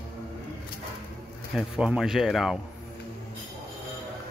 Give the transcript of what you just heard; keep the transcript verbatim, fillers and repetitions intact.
Reforma geral.